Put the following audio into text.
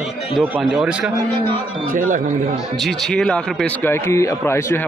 2.5। और इसका? 6 लाख मंगते। जी, 6 लाख रुपए इस गाय की प्राइस जो है।